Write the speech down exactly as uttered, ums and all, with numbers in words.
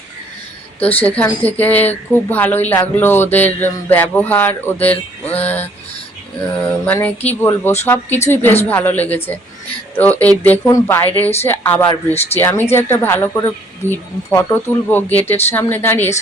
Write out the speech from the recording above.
তো সেখান থেকে খুব ভালোই লাগলো ওদের ব্যবহার, ওদের মানে কি বলবো, সব কিছুই বেশ ভালো লেগেছে। তো এই দেখুন বাইরে এসে আবার বৃষ্টি। আমি যে একটা ভালো করে ফটো তুলবো গেটের সামনে দাঁড়িয়ে।